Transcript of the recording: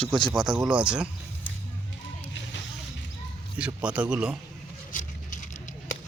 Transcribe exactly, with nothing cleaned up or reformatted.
কচি পাতাগুলো আছে, এইসব পাতাগুলো।